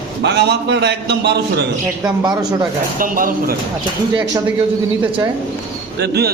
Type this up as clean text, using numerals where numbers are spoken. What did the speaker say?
বাঘা মাকড়াটা একদম 1200 টাকা। একদম 1200 টাকা। একদম 1200 টাকা। আচ্ছা, দুইটা একসাথে কেউ যদি নিতে চায়? 2000।